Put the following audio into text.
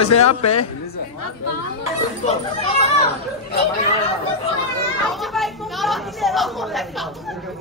Mas é a pé.